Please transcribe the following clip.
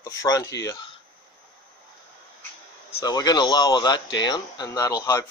The front here. So we're going to lower that down, and that'll hopefully